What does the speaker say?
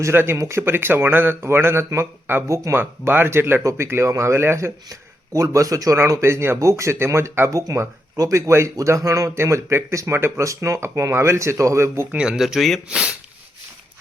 ગુજરાતી મુખ્ય પરીક્ષા વર્ણનાત્મક આ બુકમાં 12 જેટલા ટોપિક લેવામાં આવેલા છે. કુલ 294 પેજની આ બુક છે. તેમજ આ બુકમાં ટોપિક વાઇઝ ઉદાહરણો તેમજ પ્રેક્ટિસ માટે પ્રશ્નો આપવામાં આવેલ છે. તો હવે બુકની અંદર જોઈએ.